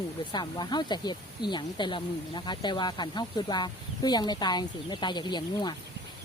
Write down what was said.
ด้วยซ้ำว่าเฮาจะเฮ็ดอีหยังแต่ละมื้อนะคะ แต่ว่าคันเฮาคิดว่าคืออย่างแม่ตาจังซี่แม่ตาอยากเลี้ยงงัว